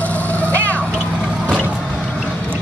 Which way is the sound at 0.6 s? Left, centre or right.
Left.